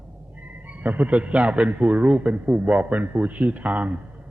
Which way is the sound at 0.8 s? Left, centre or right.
Right.